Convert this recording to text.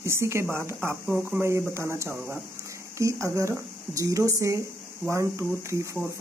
इसी के बाद आप लोगों को मैं ये बताना चाहूँगा कि अगर 0 से 1 2 3 4।